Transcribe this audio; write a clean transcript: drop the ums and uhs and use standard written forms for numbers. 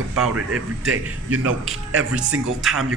About it every day. You know, every single time you.